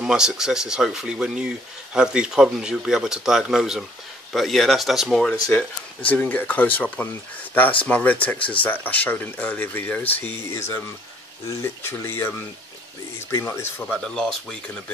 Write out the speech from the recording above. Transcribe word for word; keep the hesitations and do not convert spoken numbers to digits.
My success is hopefully when you have these problems you'll be able to diagnose them. But yeah, that's that's more or less it. Let's see if we can get a closer up on that's my red Texas that I showed in earlier videos. He is um literally um he's been like this for about the last week and a bit.